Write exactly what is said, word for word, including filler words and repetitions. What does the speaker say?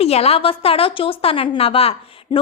ఎలా వస్తాడో చూస్తానంటున్నావా?